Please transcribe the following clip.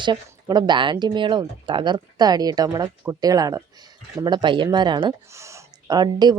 നമ്മുടെ ബാൻഡ് മേളവും തകർത്താടി കേട്ടോ. നമ്മുടെ കുട്ടികളാണ്, നമ്മുടെ പയ്യന്മാരാണ്. അടിപൊളി.